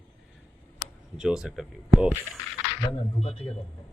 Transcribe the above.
জোস একটা ভিউ। ও। না না, ঢোকার থেকে।